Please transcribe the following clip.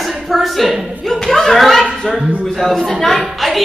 Person. You killed her, Mike. Sir, who is Alice It was a Cooper? night. I